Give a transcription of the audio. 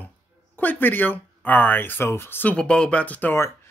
Quick video. All right, so Super Bowl about to start.